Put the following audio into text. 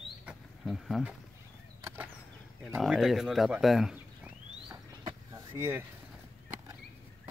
Ajá. Ahí El agüita que no le falta. está, pero. Así es.